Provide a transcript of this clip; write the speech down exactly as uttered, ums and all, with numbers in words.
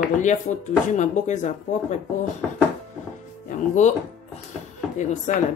Kolia, faut toujours maboko eza propre mpo yango ekosala.